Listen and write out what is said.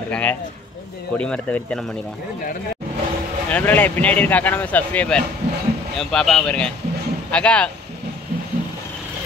இருக்காங்க. கொடிமரத்தை வெறித்தனம் பண்ணிடுவோம். நண்பர்களே, பின்னாடி இருக்க அக்கா நம்ம சப்ஸ்கிரைபர். என் பாப்பா பாருங்க அக்கா.